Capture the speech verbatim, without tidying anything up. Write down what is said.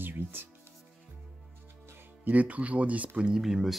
Il est toujours disponible, il me